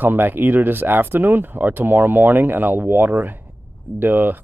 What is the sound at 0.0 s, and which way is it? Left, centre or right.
Speech, right.